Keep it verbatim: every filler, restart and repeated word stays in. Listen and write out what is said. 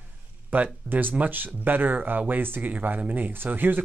But there's much better uh, ways to get your vitamin E. So here's a